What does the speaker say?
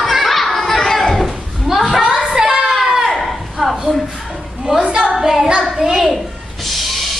Monster! Monster better be.